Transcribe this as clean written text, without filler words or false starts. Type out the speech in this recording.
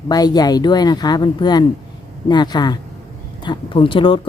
ใบใหญ่ด้วยนะคะเพื่อนๆนะคะ ผงชูรส